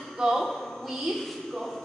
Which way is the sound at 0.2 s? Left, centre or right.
Centre.